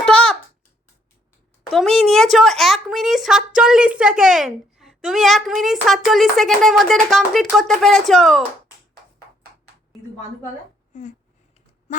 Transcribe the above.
Stop. তুমি নিয়েছো 1 minute 47 second. তুমি 1 মিনিট 47 সেকেন্ডের মধ্যে এটা কমপ্লিট করতে পেরেছো। কিন্তু বাঁধু।